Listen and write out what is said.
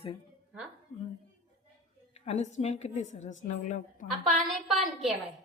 હા. આની સ્મેલ કેટલી સરસ, નવલખ. આ પાને પાન કહેવાય.